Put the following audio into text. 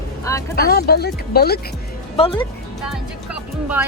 Arkadaşlar. Aa, balık, balık, balık. Bence kaplumbağa.